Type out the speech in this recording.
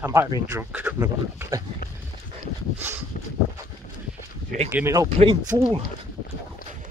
I might have been drunk when I got on that plane. You ain't giving me no plane, fool.